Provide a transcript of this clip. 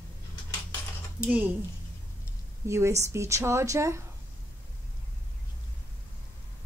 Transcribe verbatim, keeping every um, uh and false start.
The U S B charger.